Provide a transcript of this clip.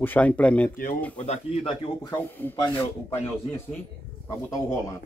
Puxar implemento. Daqui eu vou puxar o painelzinho assim, pra botar o volante.